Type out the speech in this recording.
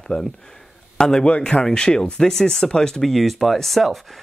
weapon, and they weren't carrying shields. This is supposed to be used by itself.